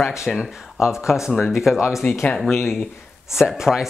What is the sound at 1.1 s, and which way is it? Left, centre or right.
Speech, centre.